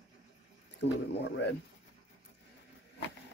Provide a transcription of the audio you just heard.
Take a little bit more red.